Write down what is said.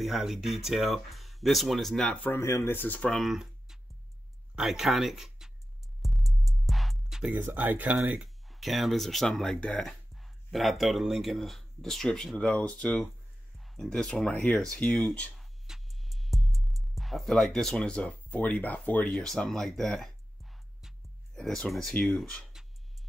Highly detailed. This one is not from him. This is from Iconic. I think it's Iconic Canvas or something like that. But I throw the link in the description of those too. And this one right here is huge. I feel like this one is a 40 by 40 or something like that. And this one is huge.